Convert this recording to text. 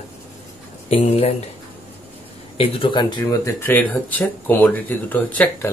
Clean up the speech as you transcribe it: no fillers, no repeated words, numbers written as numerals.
England, এই দুটো কান্ট্রির মধ্যে ট্রেড হচ্ছে। কমোডিটি দুটো হচ্ছে, একটা।